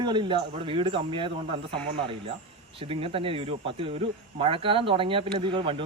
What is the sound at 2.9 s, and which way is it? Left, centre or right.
Speech, centre.